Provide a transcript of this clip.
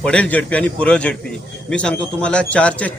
पडेल झेडपी आणि पुरळ झेडपी, मी सांगतो तुम्हाला 4च्या.